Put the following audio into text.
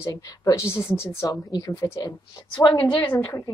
But just listen to the song and you can fit it in. So what I'm going to do is I'm quickly